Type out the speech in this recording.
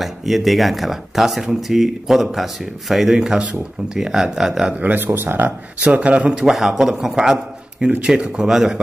Iyo deegaankaba. Taasi runtii qodobkaasi faa'iidooyinkaasu runtii aad aad aad culayska u saaraa. Sidoo kale runtii waxaa qodobkan ku cad in ujeedka koowaad.